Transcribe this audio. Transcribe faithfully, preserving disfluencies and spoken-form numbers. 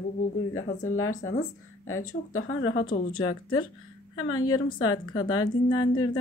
Bu bulgur ile hazırlarsanız çok daha rahat olacaktır. Hemen yarım saat kadar dinlendirdim.